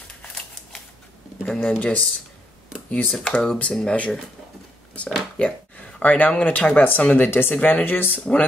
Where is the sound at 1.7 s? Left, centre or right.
Left.